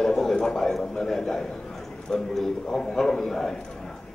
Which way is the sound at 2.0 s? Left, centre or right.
Centre.